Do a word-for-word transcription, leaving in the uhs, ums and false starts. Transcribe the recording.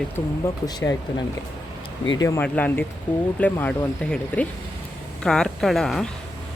ತುಂಬ ಖುಷಿ ಆಯಿತು ನನಗೆ. ವಿಡಿಯೋ ಮಾಡಲ ಅಂದಿದ್ದು ಕೂಡಲೇ ಮಾಡು ಅಂತ ಹೇಳಿದ್ರಿ. ಕಾರ್ಕಳ.